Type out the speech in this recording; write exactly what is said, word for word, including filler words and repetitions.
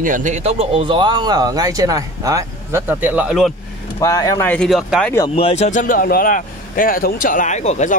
Hiển thị tốc độ gió ở ngay trên này. Đấy, rất là tiện lợi luôn. Và em này thì được cái điểm mười cho chất lượng, đó là cái hệ thống trợ lái của cái dòng.